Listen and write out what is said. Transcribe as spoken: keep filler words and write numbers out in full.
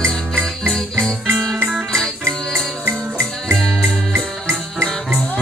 Que la iglesia al cielo volará.